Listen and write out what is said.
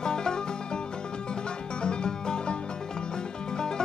(no speech)